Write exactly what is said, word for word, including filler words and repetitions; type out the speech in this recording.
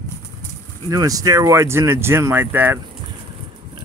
Doing steroids in the gym like that.